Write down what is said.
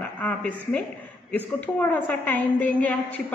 आप इसमें इसको थोड़ा सा टाइम देंगे अच्छी।